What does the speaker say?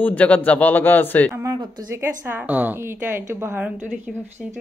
জেগাত যাব লগা আছে। আমাৰ ঘৰটো যে কেঁচা। এতিয়া এইটো বহা ৰুমটো দেখি ভাবছি এইটো।